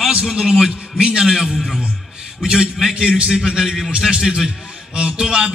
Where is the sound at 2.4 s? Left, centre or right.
Right.